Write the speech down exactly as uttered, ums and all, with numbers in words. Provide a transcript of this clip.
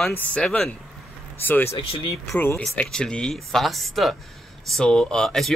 One seven. So it's actually proof it's actually faster. So uh, as we